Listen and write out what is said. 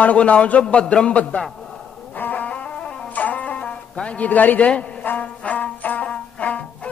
को नाम जो भद्रम बद्दा। कहाँ गीत गा रही थे?